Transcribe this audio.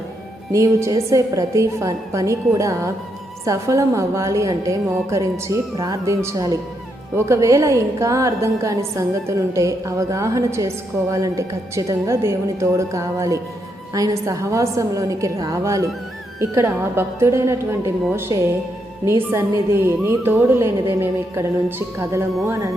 నీవు చేసే ప్రతి పని కూడా సఫలం అవ్వాలి అంటే మోకరించి ప్రార్థించాలి. ఒకవేళ ఇంకా అర్థం కాని సంగతులుంటే అవగాహన చేసుకోవాలంటే ఖచ్చితంగా దేవుని తోడు కావాలి, ఆయన సహవాసంలోనికి రావాలి. ఇక్కడ భక్తుడైనటువంటి మోషే, నీ సన్నిధి నీ తోడు లేనిదే మేము ఇక్కడ నుంచి కదలము అని.